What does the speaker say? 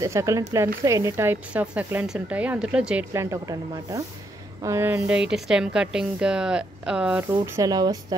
Succulent plants ఎన్ని types of succulents ఉంటాయి, అందులో జేడ్ ప్లాంట్ ఒకటి అనమాట. అండ్ ఇటు stem cutting, roots ఎలా వస్తాయి.